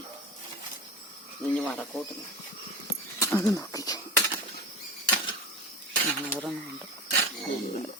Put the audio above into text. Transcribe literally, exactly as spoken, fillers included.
ഇനി വടക്കോട്ട് നോക്ക്. അത് നോക്കിക്കേ. ഒരെണ്ണമുണ്ട്.